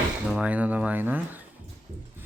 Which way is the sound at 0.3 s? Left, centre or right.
Centre.